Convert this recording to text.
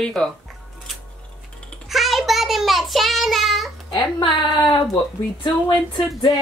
You go. Hi, buddy, my channel. Emma, what we doing today?